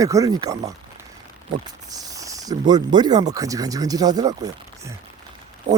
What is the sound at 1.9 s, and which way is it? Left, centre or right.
Speech, centre.